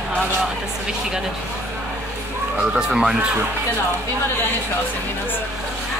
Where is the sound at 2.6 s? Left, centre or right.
Centre.